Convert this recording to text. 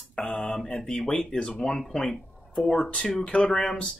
And the weight is 1.42 kilograms.